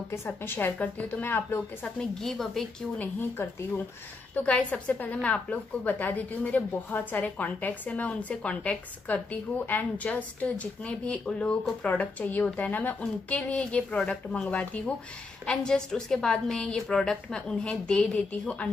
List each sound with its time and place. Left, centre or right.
0.1 s a woman's voice: left
2.0 s a woman's voice: centre
3.0 s a woman's voice: left